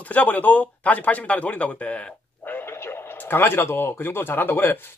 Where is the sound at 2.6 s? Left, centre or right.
Left.